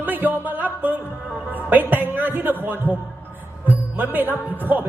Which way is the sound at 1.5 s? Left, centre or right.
Right.